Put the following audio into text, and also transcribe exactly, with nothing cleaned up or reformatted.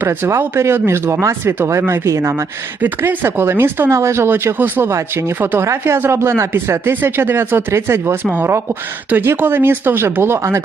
Працював у період між двома світовими війнами. Відкрився, коли місто належало Чехословаччині. Фотографія зроблена після тисяча дев'ятсот тридцять восьмого року, тоді, коли місто вже було анексовано.